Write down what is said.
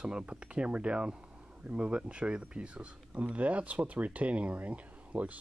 So I'm going to put the camera down, remove it, and show you the pieces. That's what the retaining ring looks